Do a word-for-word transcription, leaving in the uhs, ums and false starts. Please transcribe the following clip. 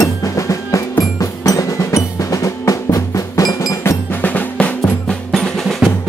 (no speech)